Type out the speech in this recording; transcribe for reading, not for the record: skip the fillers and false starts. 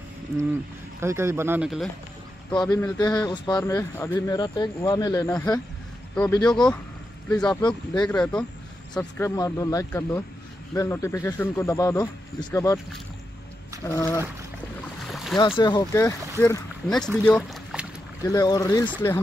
कहीं कहीं बनाने के लिए। तो अभी मिलते हैं उस पार में। अभी मेरा टेक वहाँ में लेना है। तो वीडियो को प्लीज़ आप लोग देख रहे हो तो सब्सक्राइब मार दो, लाइक कर दो, बेल नोटिफिकेशन को दबा दो। इसके बाद यहाँ से होके फिर नेक्स्ट वीडियो के लिए और रील्स के लिए हम